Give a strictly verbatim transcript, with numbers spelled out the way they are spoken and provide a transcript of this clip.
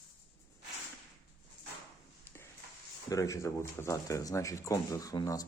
До речі, забув сказати, значить, комплекс у нас.